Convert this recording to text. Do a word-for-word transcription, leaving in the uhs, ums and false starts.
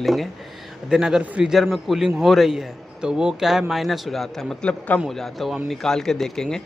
लेंगे। Then अगर freezer में कूलिंग हो रही है तो वो क्या है, माइनस हो जाता है, मतलब कम हो जाता है, वो हम निकाल के देखेंगे।